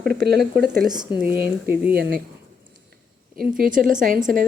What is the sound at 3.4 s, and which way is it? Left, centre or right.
Speech, right.